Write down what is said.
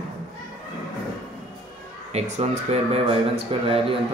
X1 square by y1 square value ఎంత?